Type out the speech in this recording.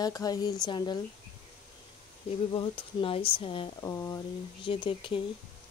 Black high heel sandal, ये भी बहुत नाइस है। और ये देखें।